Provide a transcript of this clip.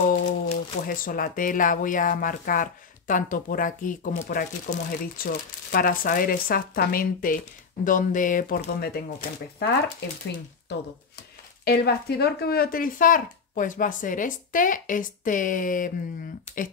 Pues eso, la tela voy a marcar tanto por aquí como por aquí, como os he dicho, para saber exactamente por dónde tengo que empezar, en fin, todo. El bastidor que voy a utilizar, pues va a ser este.